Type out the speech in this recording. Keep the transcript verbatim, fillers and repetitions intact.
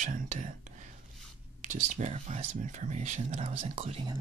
To just verify some information that I was including in.